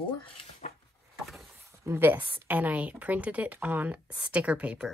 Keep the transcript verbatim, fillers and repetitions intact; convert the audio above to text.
This, and I printed it on sticker paper.